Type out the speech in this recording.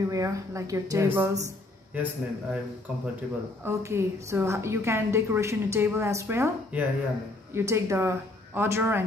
Everywhere, like your tables. Yes, ma'am, I'm comfortable. Okay, so you can decoration a table as well? Yeah, ma'am. You take the order and